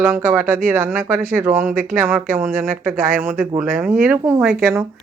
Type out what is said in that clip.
লঙ্কা বাটা দিয়ে রান্না করে, সে রং দেখলে আমার কেমন যেন একটা গায়ের মধ্যে গোলায়, আমি এরকম হয় কেন?